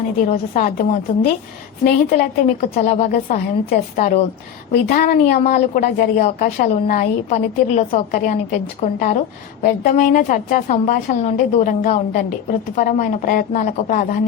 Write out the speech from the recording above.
అనేది ఈరోజు సాధ్యమవుతుంది. స్నేహితులైతే మీకు చాలా బాగా సహాయం చేస్తారు. విధాన నియమాలు కూడా జరిగే అవకాశాలు ఉన్నాయి. పనితీరులో సౌకర్యాన్ని పెంచుకుంటారు. వ్యర్థమైన చర్చా సంభాషణ నుండి దూరంగా ఉండండి. వృత్తిపరమైన ప్రయత్నాలకు ప్రాధాన్యత.